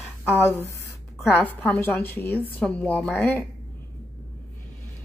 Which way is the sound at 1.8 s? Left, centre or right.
Left.